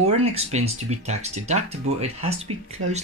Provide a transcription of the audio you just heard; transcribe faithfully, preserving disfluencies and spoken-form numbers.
For an expense to be tax deductible, it has to be closely